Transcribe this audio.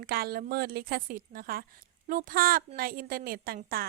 การละเมิดลิขสิทธิ์นะคะ รูปภาพในอินเทอร์เน็ตต่าง